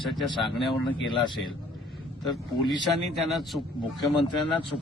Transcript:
पोलिसाच्या सांगण्यावरनं केला असेल तर पोलिसांनी त्यांना चूक, मुख्यमंत्र्यांना चूक.